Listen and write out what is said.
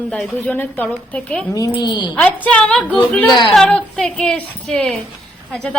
দুজনের তরফ থেকে। মিমি। আচ্ছা, আমার গুগলুর তরফ থেকে এসছে। আচ্ছা।